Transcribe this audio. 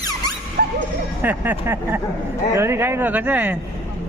गौरी काय ग, कसं आहे?